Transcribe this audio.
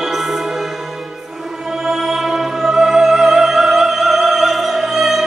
(no speech)